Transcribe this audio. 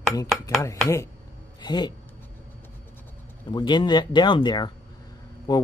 Pink, you gotta hit. Hit. And we're getting that down there. We're